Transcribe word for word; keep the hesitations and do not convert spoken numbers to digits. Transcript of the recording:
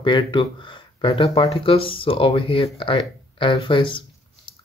Compared to beta particles. So over here I, alpha is